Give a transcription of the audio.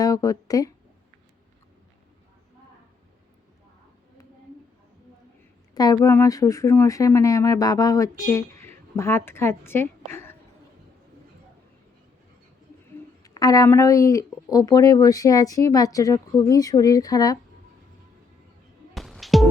করতে। তারপর আমার শ্বশুর মশাই মানে আমার বাবা হচ্ছে ভাত খাচ্ছে। আর আমরা ওই ওপরে বসে আছি, বাচ্চাটার খুবই শরীর খারাপ।